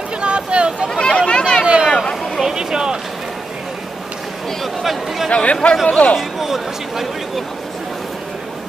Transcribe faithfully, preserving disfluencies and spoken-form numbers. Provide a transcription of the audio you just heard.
나왔어요. 서브로 끝내야 돼요. 자, 왼팔 뻗어. 다시 다리 올리고.